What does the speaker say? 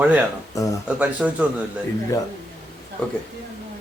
മുഴയാണോ? അത് പരിശോധിച്ചൊന്നുമില്ല? ഇല്ല. ഓക്കെ.